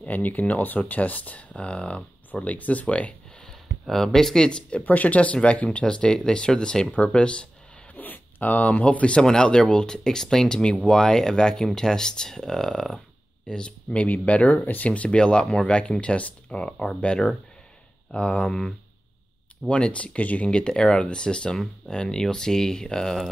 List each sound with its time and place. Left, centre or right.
0.0 s speech: left
3.9 s speech: centre
4.5 s speech: left
4.8 s speech: left
7.9 s speech: left
9.2 s speech: centre
16.7 s speech: centre